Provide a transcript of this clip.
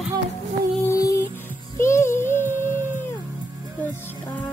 How we feel the sky.